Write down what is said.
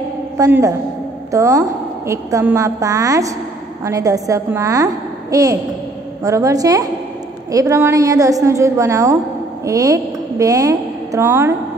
15. તો એકમમાં 5 અને દશકમાં 1, બરોબર છે? એ પ્રમાણે અહીંયા 10નું જૂથ બનાવો. 1, 2, 3.